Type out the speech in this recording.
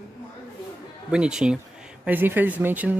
Bonitinho. Mas infelizmente